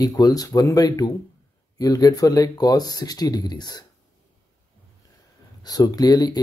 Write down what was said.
Equals 1 by 2, you will get for like cos 60 degrees. So clearly